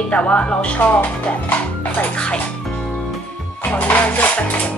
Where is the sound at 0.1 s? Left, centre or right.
Left.